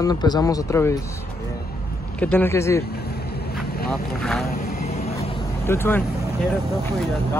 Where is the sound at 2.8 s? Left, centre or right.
Left.